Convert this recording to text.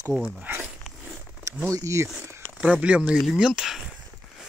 Скована. Ну и проблемный элемент.